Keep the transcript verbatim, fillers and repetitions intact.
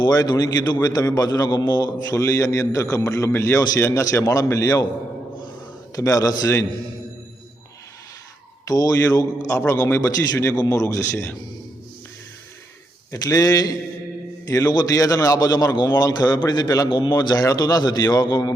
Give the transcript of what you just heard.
ભુવાએ ધૂણી કીધું કે ભાઈ, તમે બાજુના ગામમાં સોલૈયાની અંદર, મતલબ મેલી આવો, શેરના શેમાળા મેલી આવો તમે આ રથ જઈને, તો એ રોગ આપણા ગામમાં બચીશું ને એ ગામમાં રોગ જશે. એટલે એ લોકો તૈયાર હતા ને આ બાજુ અમારા ગામવાળાને ખબર પડી. પહેલાં ગામમાં જાહેરાતો ના થતી એવા.